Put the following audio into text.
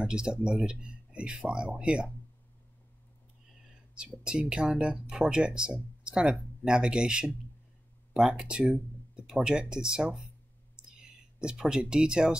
I just uploaded a file here. So we've got team calendar, project, so it's kind of navigation back to the project itself. This project details.